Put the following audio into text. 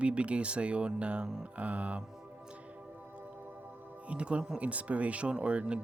Nagbibigay sa'yo ng hindi ko alam kung inspiration or.